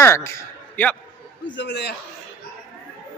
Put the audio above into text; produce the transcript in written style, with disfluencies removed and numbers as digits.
Eric. Yep. Who's over there?